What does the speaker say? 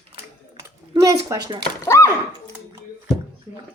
Nie jest kwaśne.